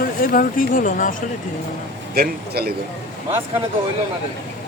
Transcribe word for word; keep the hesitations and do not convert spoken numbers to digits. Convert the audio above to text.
এইভাবে ঠিক হলো না, আসলে ঠিক হলো না। দেন, চালিয়ে দেন। মাঝখানে তো হইলো না রে।